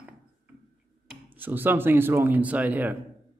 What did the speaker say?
So something is wrong inside here.